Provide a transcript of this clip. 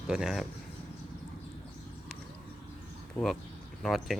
ตัวนี้ครับ พวกน็อตอย่าง